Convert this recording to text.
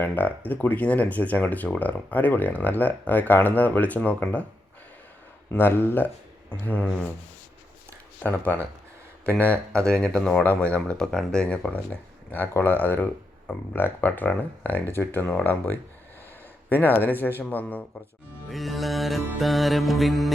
വേണ്ട, ഇത് കുടിക്കുന്നതിനനുസരിച്ച് അങ്ങോട്ട് ചൂടാറും. അടിപൊളിയാണ്. നല്ല കാണുന്ന വെളിച്ചം നോക്കണ്ട, നല്ല തണുപ്പാണ്. പിന്നെ അത് കഴിഞ്ഞിട്ടൊന്ന് ഓടാൻ പോയി. നമ്മളിപ്പോൾ കണ്ടു കഴിഞ്ഞ കുളമല്ലേ, ആ കുളം അതൊരു ബ്ലാക്ക് വാട്ടറാണ്. അതിന്റെ ചുറ്റും ഒന്ന് ഓടാൻ പോയി. പിന്നെ അതിനുശേഷം വന്നു കുറച്ച് വെള്ളാരത്താരം.